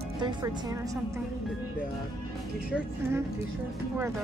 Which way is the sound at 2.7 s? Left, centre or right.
Centre.